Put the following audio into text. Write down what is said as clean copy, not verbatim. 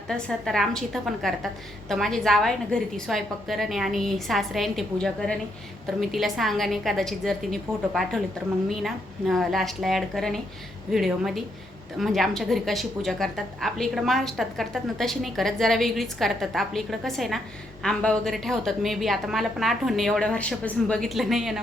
तसं तर आमच्या इथं पण करतात. तर माझी जाव आहे ना घरी, ती स्वयंपाक करणे आणि सासरे आहे ते पूजा करणे. तर मी तिला सांगाने, कदाचित जर तिने फोटो पाठवले तर मग मी ना लास्टला ॲड करणे व्हिडिओमध्ये. म्हणजे आमच्या घरी कशी पूजा करतात, आपल्या इकडं महाराष्ट्रात करतात ना तशी नाही करत, जरा वेगळीच करतात. आपल्या इकडं कसं आहे ना, आंबा वगैरे ठेवतात मे बी. आता मला पण आठवण नाही, एवढ्या वर्षापासून बघितलं नाही आहे ना.